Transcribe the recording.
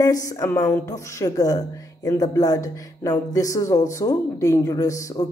Less amount of sugar in the blood. Now this is also dangerous.